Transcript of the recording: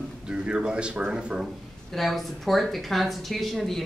Do hereby swear and affirm. That I will support the Constitution of the